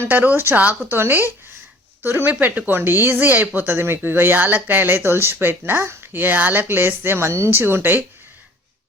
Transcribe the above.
అంటారు చాకుతోని తురిమి పెట్టుకోండి, ఈజీ అయిపోతుంది మీకు. ఇక యాలక్కాయలు అయితే ఒలిచి పెట్టిన, ఈ యాలకులు వేస్తే మంచిగా ఉంటాయి.